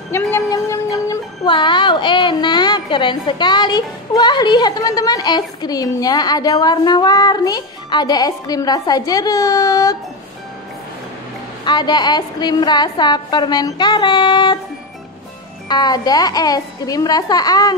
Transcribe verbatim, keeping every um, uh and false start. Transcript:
Nyem nyem nyem nyem nyem nyem. Wow, enak, keren sekali. Wah, lihat teman-teman, es krimnya ada warna-warni. Ada es krim rasa jeruk, ada es krim rasa permen karet, ada es krim rasa anggur.